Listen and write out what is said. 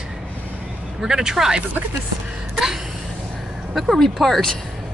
We're gonna try, but look at this. Look where we parked.